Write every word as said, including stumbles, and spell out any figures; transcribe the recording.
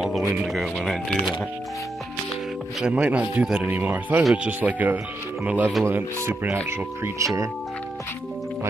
The Wendigo when I do that. Which I might not do that anymore. I thought it was just like a malevolent supernatural creature.